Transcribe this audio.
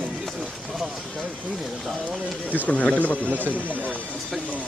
తీసుకోండి, వెనక్కి వెళ్ళిపోతుంది.